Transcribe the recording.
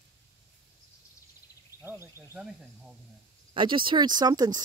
I don't think there's anything holding it. I just heard something.